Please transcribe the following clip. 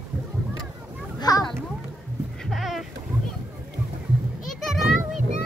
इधर आओ, इधर।